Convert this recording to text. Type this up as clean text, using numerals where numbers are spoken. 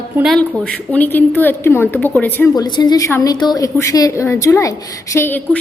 কুণাল ঘোষ উনি কিন্তু একটি মন্তব্য করেছেন, বলেছেন যে সামনে তো 21শে জুলাই, সেই 21শে